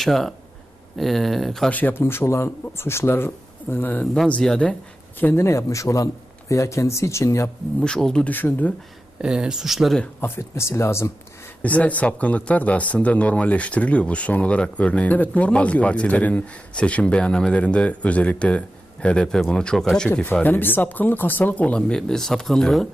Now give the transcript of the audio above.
Karşı yapılmış olan suçlardan ziyade kendine yapmış olan veya kendisi için yapmış olduğu düşündüğü suçları affetmesi lazım. Cinsel sapkınlıklar da aslında normalleştiriliyor bu son olarak örneğin Evet, normal bazı partilerin seçim beyannamelerinde özellikle HDP bunu çok açık ifade ediyor. Yani bir sapkınlık, hastalık olan bir sapkınlığı.